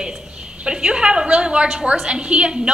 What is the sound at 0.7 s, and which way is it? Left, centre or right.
A woman's voice, right.